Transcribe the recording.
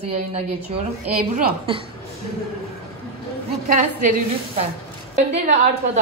Yayına geçiyorum. Ebru. Bu pensleri lütfen. Önde ve arkada.